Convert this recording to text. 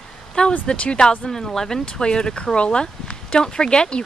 That was the 2011 Toyota Corolla. Don't forget, you